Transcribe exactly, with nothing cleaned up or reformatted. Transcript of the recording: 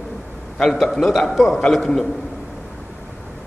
Kalau tak kena tak apa, kalau kena.